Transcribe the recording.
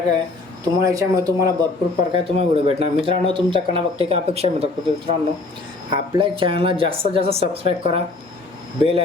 आहे तुम्हाला याच्यामध्ये तुम्हाला भरपूर प्रकार तुम्हाला व्हिडिओ भेटणार. मित्रांनो, तुमच्या कणा बघते का अपेक्षा मित्रांनो, आपल्या चॅनलला जास्तीत जास्त सबस्क्राईब करा, बेल.